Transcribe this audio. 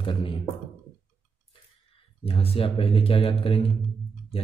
करनी है। यहाँ से आप पहले क्या याद करेंगे?